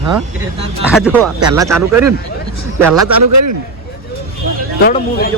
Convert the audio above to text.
હા, આ જો પહેલા ચાલુ કર્યું ને, પહેલા ચાલુ કર્યું ને તો હું.